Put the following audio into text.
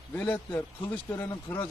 Veletler, Kılıçdere'nin kıraç.